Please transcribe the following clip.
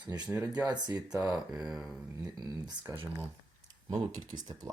Сонячної радіації та, скажімо, малу кількість тепла.